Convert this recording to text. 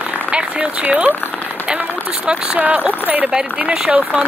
Echt heel chill. En we moeten straks optreden bij de dinnershow van